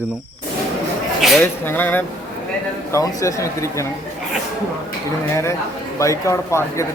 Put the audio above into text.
Guys, ഞങ്ങളങ്ങനെ town station എത്തിയിരിക്കുകയാണ്. ഇത് നേരെ ബൈക്ക് അവിടെ പാർക്ക് ചെയ്തിട്ട്.